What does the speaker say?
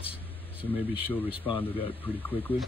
So maybe she'll respond to that pretty quickly.